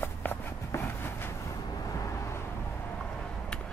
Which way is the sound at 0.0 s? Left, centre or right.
Left.